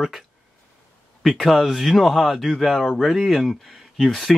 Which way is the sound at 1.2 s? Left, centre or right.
Centre.